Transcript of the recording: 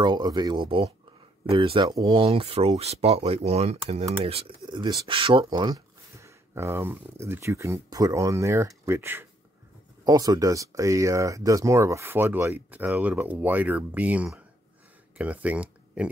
Available. There's that long throw spotlight one, and then there's this short one that you can put on there, which also does more of a floodlight, a little bit wider beam kind of thing. And